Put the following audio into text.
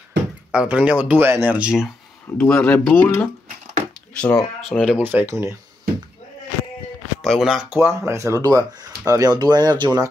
Allora, prendiamo due energy, due Red Bull, sono i Red Bull fake, quindi. Poi un'acqua, ragazzi, allora, due, allora abbiamo due energy, un'acqua.